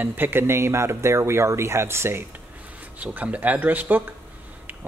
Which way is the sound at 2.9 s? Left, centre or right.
Right.